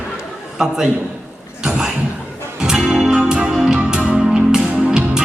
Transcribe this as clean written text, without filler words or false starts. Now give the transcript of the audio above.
Та це йо. Давай.